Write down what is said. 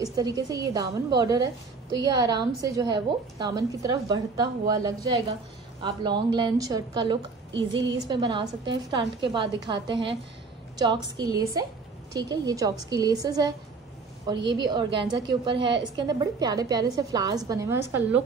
इस तरीके से ये दामन बॉर्डर है, तो ये आराम से जो है वो दामन की तरफ बढ़ता हुआ लग जाएगा। आप long length shirt का लुक इजीली इसमें बना सकते हैं। फ्रंट के बाद दिखाते हैं चॉक्स की लेसें, ठीक है, ये चॉक्स की लेसेस है और ये भी ऑर्गेन्जा के ऊपर है। इसके अंदर बड़े प्यारे प्यारे से फ्लावर्स बने हुए हैं। इसका लुक।